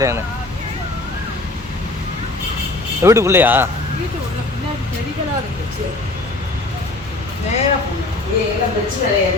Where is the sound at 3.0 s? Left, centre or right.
Centre.